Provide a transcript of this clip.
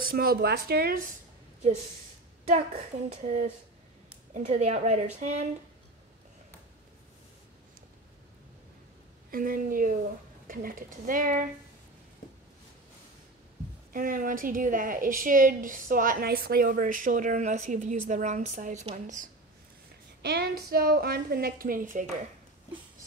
Small blasters just stuck into the Outrider's hand. And then you connect it to there. And then once you do that, it should slot nicely over his shoulder unless you've used the wrong size ones. And so on to the next minifigure.